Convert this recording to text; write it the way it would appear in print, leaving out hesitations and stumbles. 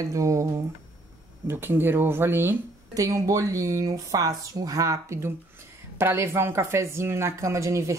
Do Kinder Ovo ali. Tem um bolinho fácil, rápido, pra levar um cafezinho na cama de aniversário.